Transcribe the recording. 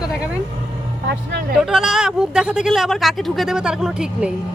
দেখাবেন। টোটোওয়ালা মুখ দেখাতে গেলে আবার কাকে ঠুকে দেবে তার কোনো ঠিক নেই।